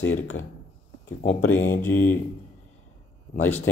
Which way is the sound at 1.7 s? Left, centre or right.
Centre.